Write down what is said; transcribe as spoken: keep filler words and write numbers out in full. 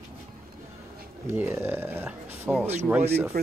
Yeah, fast racer.